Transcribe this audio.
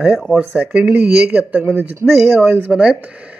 है। और सेकेंडली ये कि अब तक मैंने जितने हेयर ऑयल्स बनाए